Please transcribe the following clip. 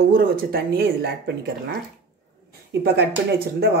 ஊற வச்ச தண்ணியை இதில் ஆட் பண்ணிக்கிறலாம். இப்போ கட் பண்ணி வச்சுருந்த